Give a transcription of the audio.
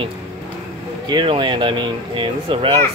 Gatorland, I mean, and this is a rattlesnake.